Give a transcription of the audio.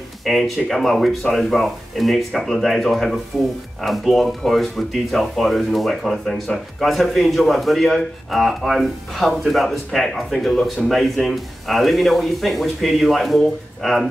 And check out my website as well. In the next couple of days, I'll have a full blog post with detailed photos and all that kind of thing. So guys, hopefully you enjoy my video. I'm pumped about this pack. I think it looks amazing. Let me know what you think. Which pair do you like more?